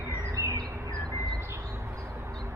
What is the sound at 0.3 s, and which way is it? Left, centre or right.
Bird, right.